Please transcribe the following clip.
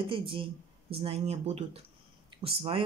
Этот день знания будут усваиваться.